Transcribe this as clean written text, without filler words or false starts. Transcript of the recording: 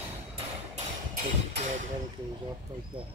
Takes the thread and it goes up like that.